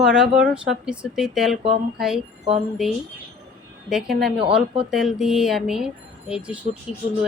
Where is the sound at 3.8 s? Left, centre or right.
Centre.